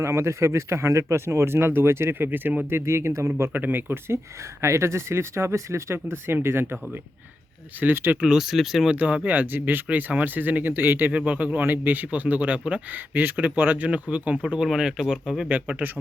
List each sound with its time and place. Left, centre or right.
0.0 s speech: right
2.6 s speech: right
3.5 s speech: right
4.6 s speech: right
7.8 s a man's voice: right
8.2 s speech: centre
9.0 s a man's voice: centre
15.4 s a man's voice: right